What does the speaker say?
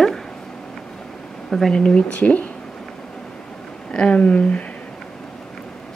Of an annuity.